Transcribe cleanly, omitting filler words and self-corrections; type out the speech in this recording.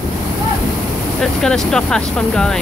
It's going to stop us from going.